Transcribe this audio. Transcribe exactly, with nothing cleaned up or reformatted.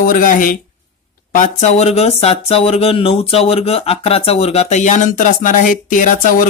वर्ग आहे, पाचचा वर्ग, सातचा वर्ग, नऊचा वर्ग, अकराचा वर्ग. आता यानंतर असणार आहे तेराचा वर्ग.